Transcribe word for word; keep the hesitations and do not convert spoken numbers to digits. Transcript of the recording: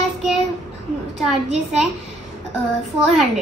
इसके चार्जेस है four hundred.